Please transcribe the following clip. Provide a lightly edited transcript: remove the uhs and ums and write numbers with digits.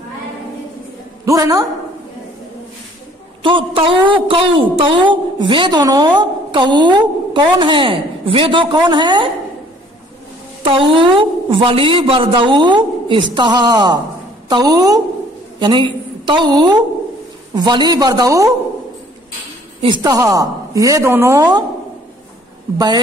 दूर है ना। तो तौ कौ, तौ वे दोनों, कौ कौन है, वे दो कौन है? तौ वली बरदऊ इस्तहा, तौ यानी तौ वली बरदऊ इस्तहा, ये दोनों।